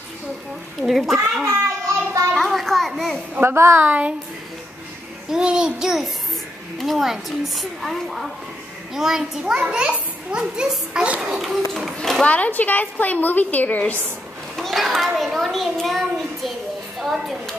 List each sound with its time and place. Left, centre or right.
0.7 s a child's voice: centre
2.3 s a sound: centre
2.9 s a child's voice: centre
3.4 s a woman's voice: right
3.8 s speech: right
5.3 s a child's voice: centre
11.3 s a child's voice: centre
12.0 s speech: centre
12.3 s a woman's voice: left
14.6 s a child's voice: centre